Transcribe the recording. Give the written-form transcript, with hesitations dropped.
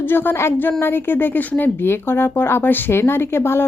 যখন একজন নারীকে দেখে শুনে বিয়ে করার পর আবার সেই নারীকে ভালো